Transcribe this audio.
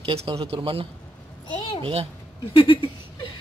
¿Quieres conocer a tu hermana? Sí. Mira.